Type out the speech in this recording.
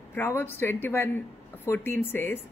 Proverbs 21:14 says,